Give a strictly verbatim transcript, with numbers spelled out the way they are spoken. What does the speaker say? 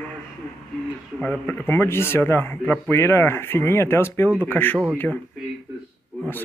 Mas, como eu disse, olha, pra poeira fininha, até os pelos do cachorro aqui, ó. Nossa.